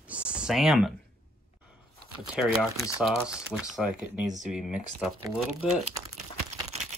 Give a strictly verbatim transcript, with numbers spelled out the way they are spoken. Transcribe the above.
Salmon. The teriyaki sauce looks like it needs to be mixed up a little bit.